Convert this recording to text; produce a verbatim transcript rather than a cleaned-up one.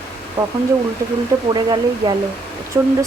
কখন যে উল্টে টুলটে পড়ে গেলেই গেল, প্রচণ্ড।